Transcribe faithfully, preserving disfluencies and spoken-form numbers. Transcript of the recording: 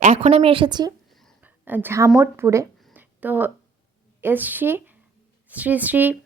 এখন আমি এসেছি ঝামটপুরে। তো এসছি শ্রী শ্রী।